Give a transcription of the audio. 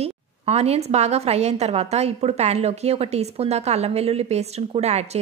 Onions బాగా fry అయిన తర్వాత ఇప్పుడు ప్యాన్లోకి ఒక టీ స్పూన్ దాకా అల్లం వెల్లుల్లి పేస్ట్ని కూడా యాడ్.